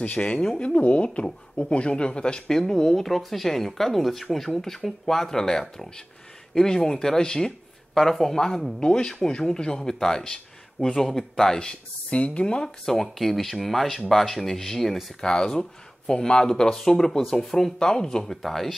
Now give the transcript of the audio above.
Oxigênio e do outro, o conjunto de orbitais P do outro oxigênio. Cada um desses conjuntos com 4 elétrons. Eles vão interagir para formar dois conjuntos de orbitais. Os orbitais sigma, que são aqueles de mais baixa energia nesse caso, formado pela sobreposição frontal dos orbitais.